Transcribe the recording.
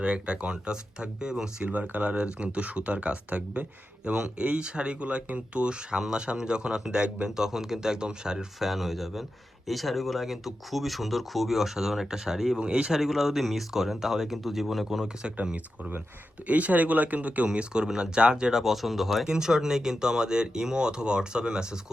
একটা কন্ট্রাস্ট থাকবে এবং সিলভার কালারের কিন্তু সুতার কাজ থাকবে। এবং এই শাড়িগুলা কিন্তু সামনাসামনি যখন আপনি দেখবেন তখন কিন্তু একদম শাড়ির ফ্যান হয়ে যাবেন। এই শাড়িগুলা কিন্তু খুবই সুন্দর, খুবই অসাধারণ একটা শাড়ি। এবং এই শাড়িগুলো যদি মিস করেন তাহলে কিন্তু জীবনে কোনো কিছু একটা মিস করবেন। তো এই শাড়িগুলো কিন্তু কেউ মিস করবেন না। যার যেটা পছন্দ হয় স্ক্রিনশট নিয়ে কিন্তু আমাদের ইমো অথবা হোয়াটসঅ্যাপে মেসেজ।